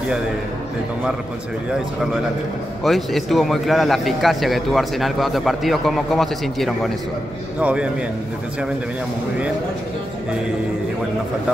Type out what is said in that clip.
De tomar responsabilidad y sacarlo adelante. Hoy estuvo muy clara la eficacia que tuvo Arsenal con otro partido. ¿Cómo se sintieron con eso? No, bien, bien. Defensivamente veníamos muy bien y bueno, nos faltaba.